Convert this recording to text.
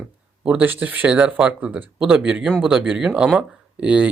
Burada işte şeyler farklıdır. Bu da bir gün, bu da bir gün ama